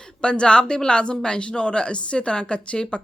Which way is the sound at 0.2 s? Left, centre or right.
Left.